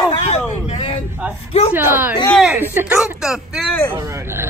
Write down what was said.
Happened, man? Scoop the fish! Scoop the fish! Alrighty.